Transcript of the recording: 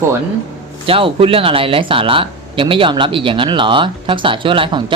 ฝน เจ้าพูดเรื่องอะไรไร้สาระ ยังไม่ยอมรับอีกอย่างนั้นเหรอ ทักษะชั่วร้ายของเจ้า